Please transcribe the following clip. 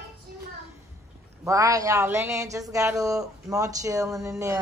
But all right, y'all. Lene just got up, more chilling in there.